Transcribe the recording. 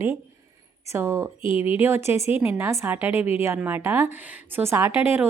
So ఈ video వచ్చేసి నిన్న సాటర్డే వీడియో అనమాట. సో సాటర్డే రోజు.